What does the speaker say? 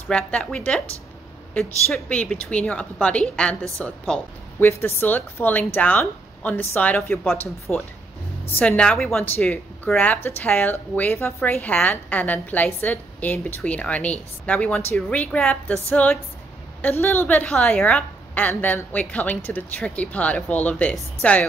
Wrap that we did, it should be between your upper body and the silk pole, with the silk falling down on the side of your bottom foot. So now we want to grab the tail with our free hand and then place it in between our knees. Now we want to regrab the silks a little bit higher up, and then we're coming to the tricky part of all of this. So